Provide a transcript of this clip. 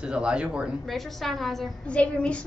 This is Elijah Horton, Rachel Steinheiser, Xavier Meisler.